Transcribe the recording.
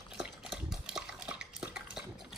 (no speech)